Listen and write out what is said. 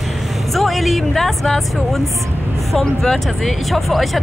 So, ihr Lieben, das war's für uns vom Wörthersee. Ich hoffe, euch hat